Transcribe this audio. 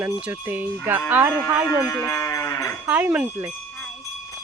ನನ್ನ ಜೊತೆ ಈಗ ಆರು. Hi ಮನ್ಪ್ಲೆ, hi ಮನ್ಪ್ಲೆ.